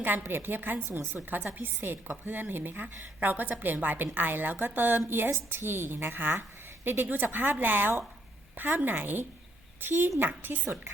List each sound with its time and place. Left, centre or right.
0.0 s a woman's voice: right